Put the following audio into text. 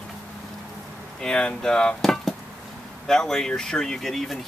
And that way you're sure you get even